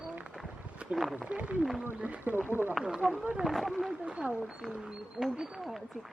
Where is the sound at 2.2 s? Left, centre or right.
Right.